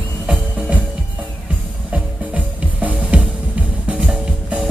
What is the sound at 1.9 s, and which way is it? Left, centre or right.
Music, right.